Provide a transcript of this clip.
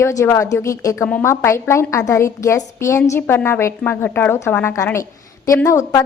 જેવા ઔદ્યોગિક એકમોમાં પાઇપલાઇન આધારિત ગેસ પીએનજી પરના વેટમાં ઘટાડો થવાના કારણે તેમના ઉત્પાદન.